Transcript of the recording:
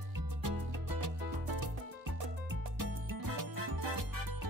(no speech)